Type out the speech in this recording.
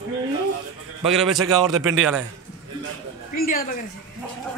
بکرے پچھے کا اور تے پنڈی والے۔ پنڈی والے بکرے۔